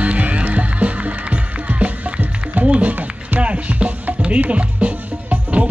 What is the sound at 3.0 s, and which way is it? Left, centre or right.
Music, right.